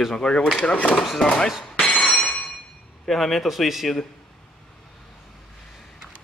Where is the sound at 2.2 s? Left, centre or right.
Left.